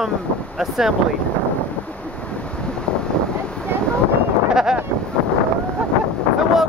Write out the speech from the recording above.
Assembly. Assembly? So welcome.